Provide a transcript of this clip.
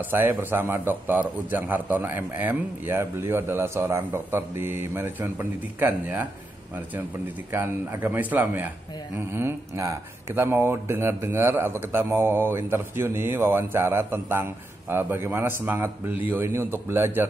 Saya bersama Dr. Ujang Hartono MM, ya, beliau adalah seorang dokter di manajemen pendidikan ya, manajemen pendidikan agama Islam ya. Nah, kita mau dengar-dengar atau kita mau interview nih, wawancara tentang bagaimana semangat beliau ini untuk belajar.